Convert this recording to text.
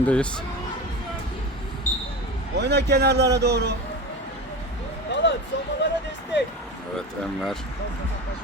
Deyiz. Oyna kenarlara doğru. Talat, savunmalara destek. Evet, Enver.